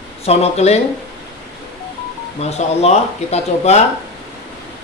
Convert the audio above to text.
Sonokeling. Masya Allah, kita coba.